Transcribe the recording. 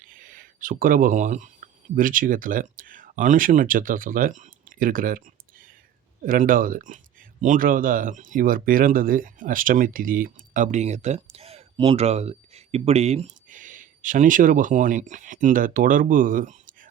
சுக்கிர பகவான் விருச்சிகத்தில் அனுஷ நட்சத்திரத்தில் இருக்கிறார் ரெண்டாவது. மூன்றாவதாக இவர் பிறந்தது அஷ்டமி திதி அப்படிங்கிறத மூன்றாவது. இப்படி சனீஸ்வர பகவானின் இந்த தொடர்பு.